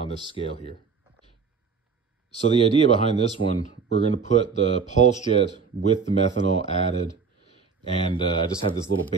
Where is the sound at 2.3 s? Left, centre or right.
Left.